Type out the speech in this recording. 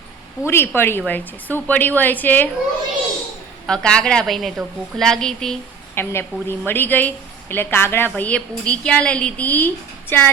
પૂરી પડી હોય છે. શું પડી હોય છે? કાગડાભાઈને તો ભૂખ લાગી હતી, એમને પૂરી મળી ગઈ, એટલે કાગડાભાઈએ પૂરી ક્યાં લઈ લીધી?